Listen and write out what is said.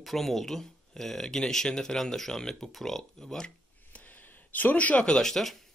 Pro'm oldu. Yine iş yerinde falan da şu an MacBook Pro var. Sorun şu arkadaşlar.